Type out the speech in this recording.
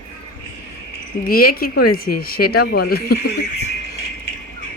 গিয়ে কি করেছিস সেটা বল।